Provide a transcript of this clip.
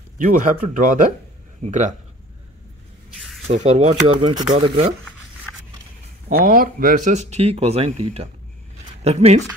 You have to draw the graph. So for what you are going to draw the graph? R versus T cosine theta. That means